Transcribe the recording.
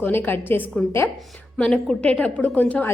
Cut చేసుకుంటే మనకు కుట్టేటప్పుడు కొంచెం.